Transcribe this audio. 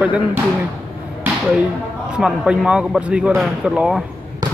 ហ្នឹងគឺនេះហើយស្មាត់ពេញមកក៏បិទស្វីគាត់ដែរគាត់ល្អ។